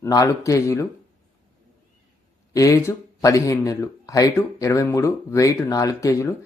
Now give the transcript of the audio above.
4 కేజీలు, ఏజ్ 15 నెలలు, height 23, wait 4 కేజీలు.